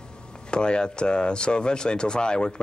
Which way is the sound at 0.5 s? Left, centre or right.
Left.